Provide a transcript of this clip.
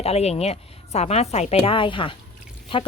อะไรอย่างเงี้ยสามารถใส่ไปได้ค่ะ ถ้า